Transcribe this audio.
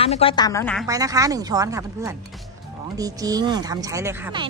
แม่ก้อยตำแล้วนะไปนะคะ1ช้อนค่ะเพื่อนๆของดีจริงทำใช้เลยค่ะไหน